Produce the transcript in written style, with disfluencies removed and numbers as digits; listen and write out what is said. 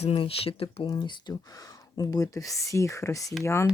Знищити повністю, убити всіх росіян.